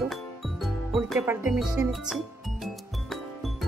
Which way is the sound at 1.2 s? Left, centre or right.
Right.